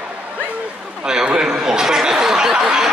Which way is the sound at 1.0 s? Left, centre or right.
Right.